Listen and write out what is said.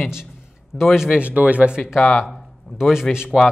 2 vezes 2 vai ficar 2 vezes 4.